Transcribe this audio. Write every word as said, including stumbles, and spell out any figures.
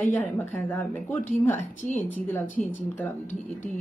ရတယ်မခံစားပါမယ်ကိုဒီမှာကြီးရင်ကြီးသလောက်ကြီးရင်ကြီးသလောက်ဒီဒီ။